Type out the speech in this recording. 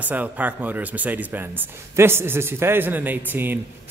SL Park Motors Mercedes-Benz. This is a 2018